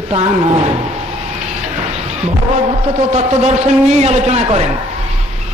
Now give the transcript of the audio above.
তা নয়। ভগবত ভক্ত তো তত্ত্বদর্শন নিয়েই আলোচনা করেন।